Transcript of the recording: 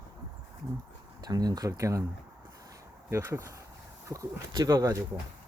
작년 그렇게는 흙 찍어가지고.